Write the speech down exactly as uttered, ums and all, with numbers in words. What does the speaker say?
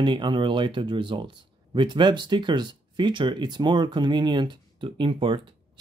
Unrelated results. With web stickers feature, it's more convenient to import.